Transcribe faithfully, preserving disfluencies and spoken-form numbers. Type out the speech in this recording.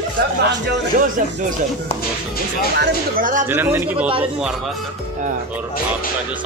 दो सब दो सब। जन्मदिन की बहुत बहुत मुबारकबाद सर। और आपका जो।